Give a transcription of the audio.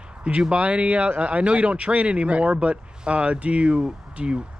Did you buy any? I know you don't train anymore, but do you?